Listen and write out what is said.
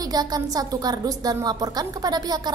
Mencurigakan satu kardus dan melaporkan kepada pihak.